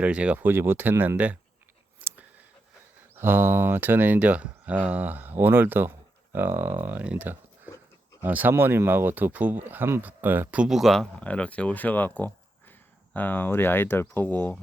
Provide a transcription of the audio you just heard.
제가 보지 못했는데, 저는 이제 오늘도 이제 사모님하고 두 부부, 부부가 이렇게 오셔갖고 우리 아이들 보고.